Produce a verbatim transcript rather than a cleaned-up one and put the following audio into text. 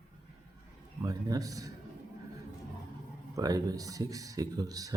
minus pi by six equal.